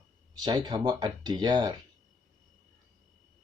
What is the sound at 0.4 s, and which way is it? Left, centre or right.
Speech, centre.